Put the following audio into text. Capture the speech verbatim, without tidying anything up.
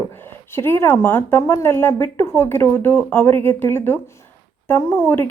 ಶ್ರೀರಾಮ ತಮ್ಮನ್ನೆಲ್ಲ ಬಿಟ್ಟು ಹೋಗಿರುವುದು ಅವರಿಗೆ ತಿಳಿದು ತಮ್ಮ ಊರಿಗೆ.